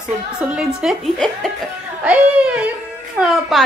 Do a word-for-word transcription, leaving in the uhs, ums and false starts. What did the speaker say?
सुन, सुन लीजिए। ये।